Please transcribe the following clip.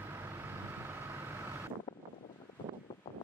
(no speech)